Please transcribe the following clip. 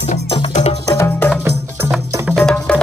(no speech)